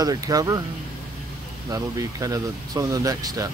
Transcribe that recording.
Another cover. That'll be kind of some of the next step.